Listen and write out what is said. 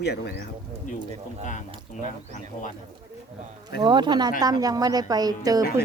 ผู้ใหญ่ตรงไหนครับ อยู่ตรงกลางครับ ตรงหน้าทางเข้าวัดครับ โอ้ทนายตั้มยังไม่ได้ไปเจอผู้